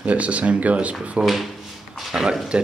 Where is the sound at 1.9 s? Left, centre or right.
Centre.